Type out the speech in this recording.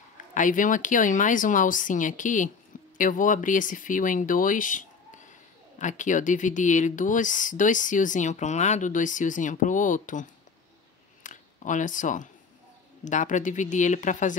Aí, venho aqui, ó, em mais uma alcinha aqui, eu vou abrir esse fio em dois. Aqui, ó, dividir ele dois fiozinhos para um lado, dois fiozinhos para o outro. Olha só, dá pra dividir ele pra fazer.